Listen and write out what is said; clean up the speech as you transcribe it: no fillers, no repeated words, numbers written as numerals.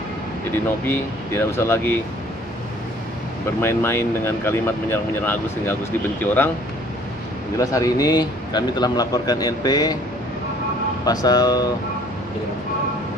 Jadi Novi tidak usah lagi bermain-main dengan kalimat menyerang-menyerang Agus sehingga Agus dibenci orang. Yang jelas hari ini kami telah melaporkan NP pasal.